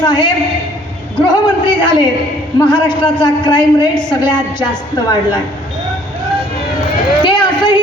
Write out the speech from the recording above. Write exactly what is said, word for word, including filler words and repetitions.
साहेब गृहमंत्री झाले, महाराष्ट्राचा क्राईम रेट सगळ्यात जास्त वाढलाय. ते असंही.